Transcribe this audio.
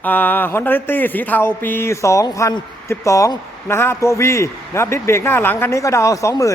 Honda City สีเทาปี 2012 นะฮะตัว V นะครับดิสเบรกหน้าหลังคันนี้ก็ดาวน์